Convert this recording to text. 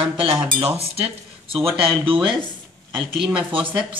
Example, I have lost it. So what I'll do is I'll clean my forceps.